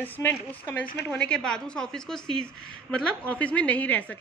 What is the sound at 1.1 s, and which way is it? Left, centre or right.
A woman's voice, centre.